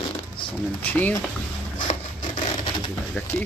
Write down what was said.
Só um minutinho. Deixa eu virar ele aqui.